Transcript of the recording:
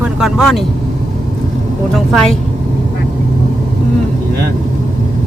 พิ่นก่อนบ่นี่ ปูนลงไฟ นี่นะ